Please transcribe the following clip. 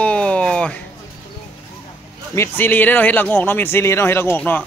มิดซีรีได้เนาะ เห็ดละโงกเนาะ มิดซีรีเนาะ เห็ดละโงกเนาะ